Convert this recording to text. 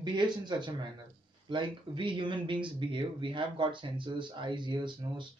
Behaves in such a manner. Like we human beings behave, we have got senses, eyes, ears, nose.